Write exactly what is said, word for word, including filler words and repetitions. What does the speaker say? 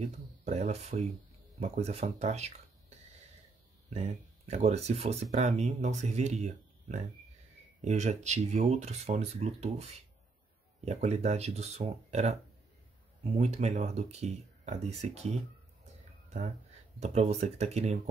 Para ela foi uma coisa fantástica, né? Agora, se fosse para mim, não serviria, né? Eu já tive outros fones Bluetooth e a qualidade do som era muito melhor do que a desse aqui, tá? Então, para você que está querendo